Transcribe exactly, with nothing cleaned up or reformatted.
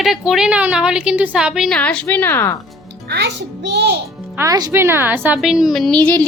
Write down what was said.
এটা করে নাও, না হলে কিন্তু সাবরিন আসবে না। আসবে। আসবে না, সাবরিন নিজে।